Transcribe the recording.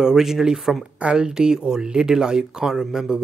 Originally from Aldi or Lidl, I can't remember.